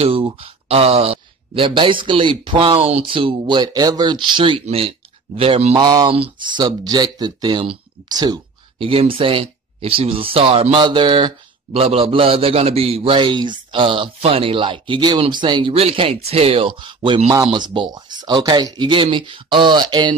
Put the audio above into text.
To they're basically prone to whatever treatment their mom subjected them to. You get what I'm saying? If she was a sorry mother, blah, blah, blah, they're going to be raised funny like. You get what I'm saying? You really can't tell with mama's boys. Okay? You get me? And